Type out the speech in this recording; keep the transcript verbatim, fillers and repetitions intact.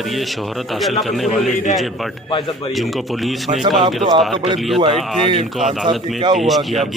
शोहरत हासिल करने वाले डीजे बट, जिनको पुलिस ने कल गिरफ्तार कर लिया था, आज उनको अदालत में पेश किया गया।